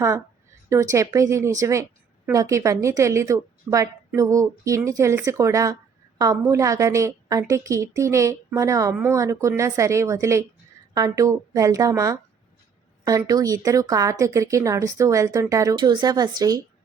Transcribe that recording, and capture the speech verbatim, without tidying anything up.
నువ్వు చెప్పేది నిజమే, నాకు ఇవన్నీ తెలీదు. బట్ నువ్వు ఇన్ని తెలిసి కూడా అమ్ములాగానే, అంటే కీర్తినే మన అమ్ము అనుకున్నా సరే వదిలే అంటూ వెళ్దామా అంటూ ఇద్దరు కార్ దగ్గరికి నడుస్తూ వెళ్తుంటారు. చూసావా శ్రీ?